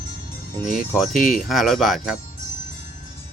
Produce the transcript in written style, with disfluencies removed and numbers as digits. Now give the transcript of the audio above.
ตรงนี้ขอที่500 บาทครับ